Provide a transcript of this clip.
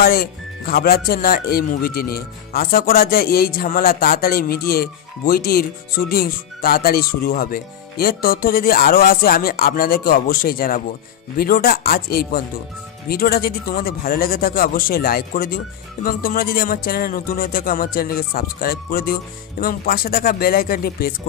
ঘাবড়াচ্ছেন না এই মুভিটি নিয়ে। আশা করা যায় এই ঝামেলা তাড়াতাড়ি মিটিয়ে বইটির শুটিং তাড়াতাড়ি শুরু হবে। এর তথ্য যদি আরও আসে আমি আপনাদেরকে অবশ্যই জানাবো। ভিডিওটা আজ এই পর্যন্ত। ভিডিওটা যদি তোমাদের ভালো লেগে থাকে অবশ্যই লাইক করে দিও এবং তোমরা যদি আমার চ্যানেলে নতুন হয়ে থাকো আমার চ্যানেলকে সাবস্ক্রাইব করে দিও এবং পাশে থাকা বেল আইকনটি প্রেস।